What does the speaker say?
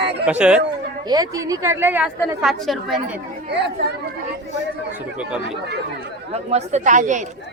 कसे आहेत? हे तिन्ही करले जास्त नाही, 700 रुपयांनी देते. 700 रुपये करली. मग मस्त ताजे आहेत.